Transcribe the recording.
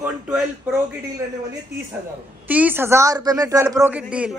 12 pro की deal रहने वाली है 30,000। 30,000 रुपए में 12 प्रो की डील।